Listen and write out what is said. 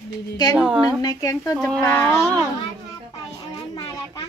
แก๊งหนึ่งในแก๊งต้นจำปา ไปอันนั้นมาแล้วก็